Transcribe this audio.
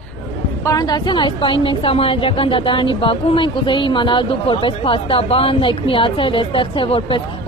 Պարոն Դավթյան, այս պահին մենք Սահմանադրական դատարանի բակում ենք, կուզեի իմանալ, դուք որպես փաստաբան եք միացել այստեղ, թե որպես